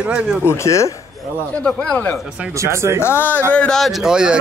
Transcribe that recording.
O quê? Você andou com ela, Léo? É o sangue do cara? Ah, é verdade. Olha.